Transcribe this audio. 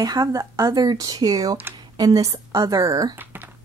I have the other two in this other